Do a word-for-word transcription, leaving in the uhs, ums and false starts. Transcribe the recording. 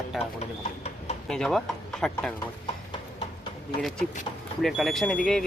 টাকা করে। দেখুন, এই জবা ষাট টাকা করে। এদিকে দেখছি ফুলের কালেকশন এদিকে।